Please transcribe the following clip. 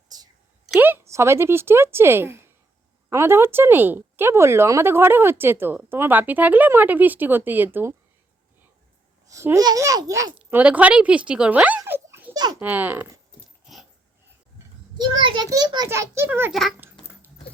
কি সবাইতে ফিস্টি হচ্ছে? আমাদের হচ্ছে নেই? কে বললো? আমাদের ঘরে হচ্ছে তো। তোমার বাপি থাকলে মাঠে ফিস্টি করতে যেত। হুম? আমাদের ঘরেই ফিস্টি করবো। হ্যাঁ হ্যাঁ। কি মজা, কি মজা, কি মজা।